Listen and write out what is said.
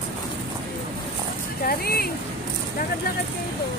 Chari, lakad-lakad kayo doon.